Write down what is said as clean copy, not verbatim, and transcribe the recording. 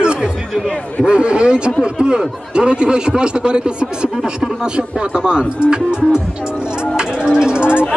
Rei, Porto, direito de resposta, 45 segundos, tudo na sua conta, mano.